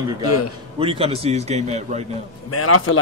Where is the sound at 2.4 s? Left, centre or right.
Left.